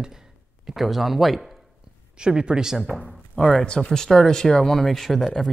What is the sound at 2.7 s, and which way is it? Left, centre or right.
Speech, centre.